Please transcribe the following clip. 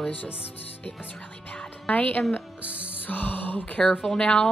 It was really bad. I am so careful now.